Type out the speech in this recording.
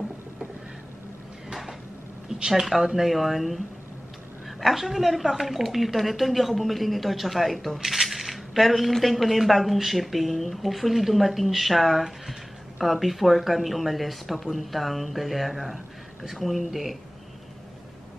I-check out na yon. Actually, meron pa akong CoQ10. Ito, hindi ako bumili nito, tsaka ito. Pero ihintayin ko na yung bagong shipping. Hopefully, dumating siya before kami umalis papuntang Galera. Kasi kung hindi,